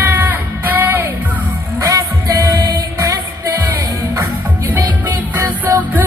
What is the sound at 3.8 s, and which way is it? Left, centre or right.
Music, right.